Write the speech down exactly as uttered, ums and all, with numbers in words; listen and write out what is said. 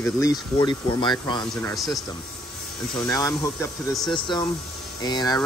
At least forty-four microns in our system. And so now I'm hooked up to the system, and I